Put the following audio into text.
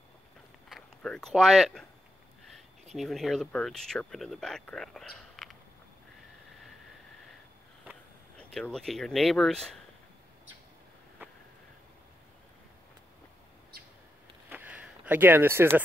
Very quiet. You can even hear the birds chirping in the background. Get a look at your neighbors. Again, this is a